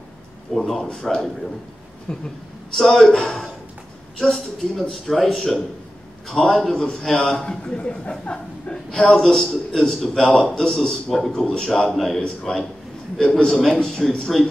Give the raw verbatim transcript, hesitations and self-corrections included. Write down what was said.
Or not afraid, really. So, just a demonstration, kind of, of how, how this is developed. This is what we call the Chardonnay earthquake. It was a magnitude three.